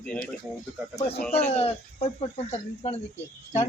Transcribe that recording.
ಸುತ್ತ pipe ಕಟ್ಕೊಂತಾರೆ ನಿಂತ್ಕೊಳ್ಳೋದಕ್ಕೆ stand.